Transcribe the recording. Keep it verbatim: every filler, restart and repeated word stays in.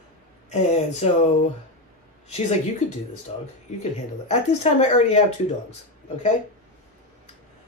And so she's like, you could do this dog. You could handle it. At this time, I already have two dogs, okay?